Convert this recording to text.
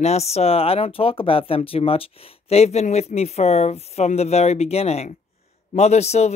Vanessa. I don't talk about them too much. They've been with me from the very beginning. Mother Sylvia.